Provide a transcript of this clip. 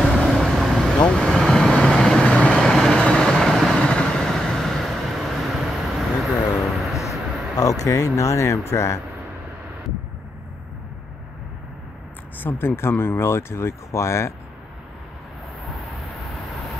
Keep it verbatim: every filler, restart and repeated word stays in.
Nope. There goes. Okay, not Amtrak. Something coming relatively quiet.